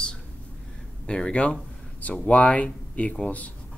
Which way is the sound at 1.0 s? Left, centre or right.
Centre.